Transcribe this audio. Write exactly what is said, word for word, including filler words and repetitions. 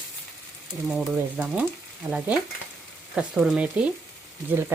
ఇది మూడు వేద్దాము. అలాగే కస్తూరి మేతి, జీలకర్ర.